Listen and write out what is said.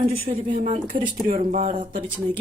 Önce şöyle bir hemen karıştırıyorum baharatlar içine.